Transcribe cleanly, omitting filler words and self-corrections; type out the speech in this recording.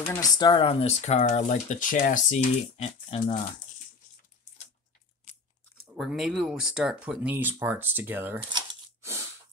We're going to start on this car, like the chassis and maybe we'll start putting these parts together.